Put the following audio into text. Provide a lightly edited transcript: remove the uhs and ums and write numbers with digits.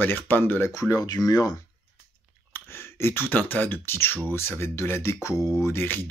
Va les repeindre de la couleur du mur. Et tout un tas de petites choses, ça va être de la déco, des rideaux.